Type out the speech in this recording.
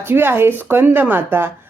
पाचवी आहे स्कंद माता.